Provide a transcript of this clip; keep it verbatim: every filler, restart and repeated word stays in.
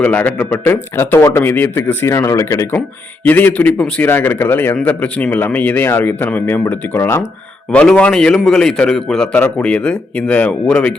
அகற்றப்பட்டு ரத்த ஓட்டம் இதயத்துக்கு சீரான அளவில் கிடைக்கும். இதய துடிப்பும் சீராக இருக்கிறதால எந்த பிரச்சனையும் இல்லாமல் இதய ஆரோக்கியத்தை நம்ம மேம்படுத்திக் கொள்ளலாம். வலுவான எலும்புகளை தரு தரக்கூடியது இந்த ஊற வைக்க.